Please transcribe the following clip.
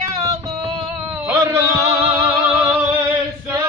Радуйся.